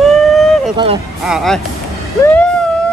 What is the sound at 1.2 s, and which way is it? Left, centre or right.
Speech, centre.